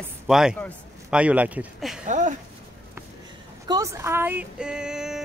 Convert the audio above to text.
Why? Of course. Why you like it? Because I.